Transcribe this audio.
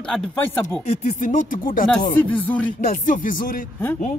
Advisable. It is not good at all. Na si vizuri. Na sio vizuri.